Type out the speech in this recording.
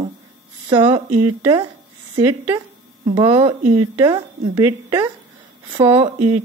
स ईट सिट, ब ईट बिट, फ ईट।